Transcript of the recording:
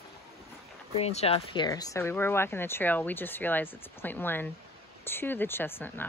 Branch off here. So we were walking the trail. We just realized it's 0.1 to the Chestnut Knob.